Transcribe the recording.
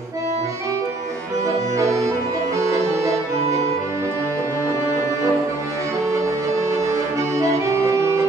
(no speech)